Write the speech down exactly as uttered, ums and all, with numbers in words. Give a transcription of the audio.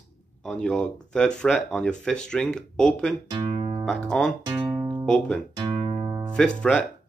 On your third fret, on your fifth string, open, back on, open. Fifth fret,